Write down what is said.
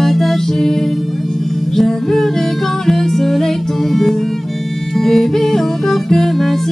Attaché. J'aimerais quand le soleil tombe, rêver encore que ma.